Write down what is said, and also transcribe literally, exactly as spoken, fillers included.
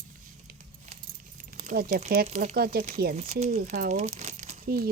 ก็จะแพ็คแล้วก็จะเขียนชื่อเขา ที่